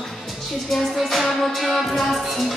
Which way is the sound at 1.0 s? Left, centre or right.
Centre.